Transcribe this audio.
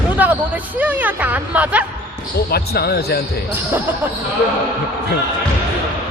그러다가 너네 신영이한테 안 맞아? 어, 맞진 않아요, 쟤한테.